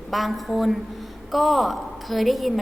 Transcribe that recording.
บางคนก็เคยได้ยินมา